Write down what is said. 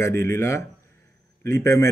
Gade li la. Li pèmèt.